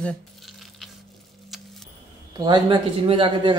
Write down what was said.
तो गाइस मैं किचन में जाके देख।